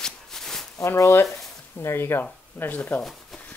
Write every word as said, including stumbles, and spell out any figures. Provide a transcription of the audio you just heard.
Unroll it, and there you go. There's the pillow.